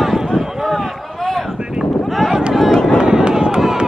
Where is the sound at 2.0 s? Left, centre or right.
Centre.